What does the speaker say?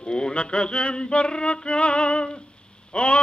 Una calle en Barraca.